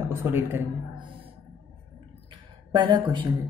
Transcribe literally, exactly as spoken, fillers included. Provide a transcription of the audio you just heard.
उसको डील करेंगे। पहला क्वेश्चन है।